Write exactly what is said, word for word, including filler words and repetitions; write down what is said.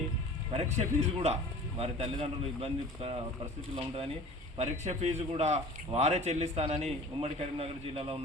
పరీక్ష ఫీజు కూడా వారి తల్లిదండ్రులు ఇబ్బంది ప- పరిస్థితుల్లో ఉంటుందని పరీక్ష ఫీజు కూడా వారే చెల్లిస్తానని ఉమ్మడి కరీంనగర్ జిల్లాలో ఉన్న.